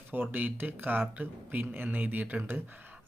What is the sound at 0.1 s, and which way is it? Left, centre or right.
Speech, right.